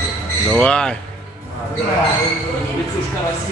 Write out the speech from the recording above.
Давай.